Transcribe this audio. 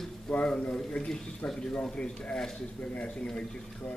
Well, I don't know. I guess this might be the wrong place to ask this, but I'm gonna ask anyway, just because.